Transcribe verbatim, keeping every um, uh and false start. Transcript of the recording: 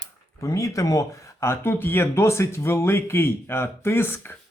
Помітимо, а тут є досить великий а, тиск.